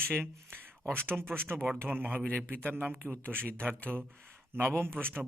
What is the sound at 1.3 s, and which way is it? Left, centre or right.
Speech, right.